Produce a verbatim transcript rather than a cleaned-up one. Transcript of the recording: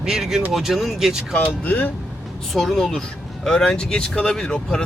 Bir gün hocanın geç kaldığı sorun olur. Öğrenci geç kalabilir. O para.